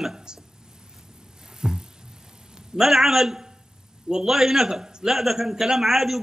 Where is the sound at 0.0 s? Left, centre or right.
Centre.